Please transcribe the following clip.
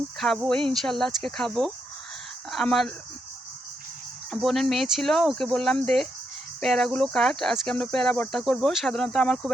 খাবোই ইনশাল্লাহ, আজকে খাবো। আমার বোনের মেয়ে ছিল, ওকে বললাম দে পেয়ারাগুলো কাট, আজকে আমরা পেয়ারা ভর্তা করব। সাধারণত আমার খুব